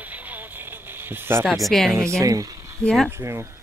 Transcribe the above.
Stop scanning again. Same channel.